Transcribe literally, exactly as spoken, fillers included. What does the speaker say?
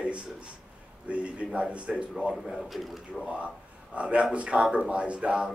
Bases, the, the United States would automatically withdraw. Uh, that was compromised down.